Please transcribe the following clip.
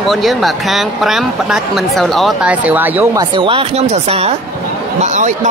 ប្អូនយើងបាទខាង5ផ្ដាច់មិនសូវល្អតែសេវាយោងបាទសេវាខ្ញុំសរសើរបាទឲ្យ។